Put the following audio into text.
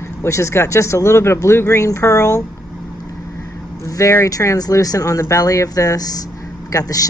which has got just a little bit of blue-green pearl. Very translucent on the belly of this. Got the